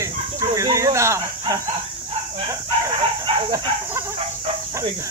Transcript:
Chụp cái gì nào?